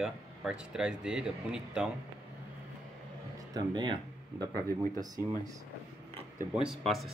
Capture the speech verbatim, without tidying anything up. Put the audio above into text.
Ó, parte de trás dele, ó, bonitão. Aqui também, ó, não dá pra ver muito assim, mas tem bom espaço.